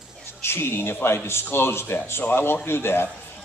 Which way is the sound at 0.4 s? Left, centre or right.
Left.